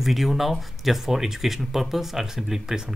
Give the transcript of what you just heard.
Video now, just for educational purpose. I'll simply press on.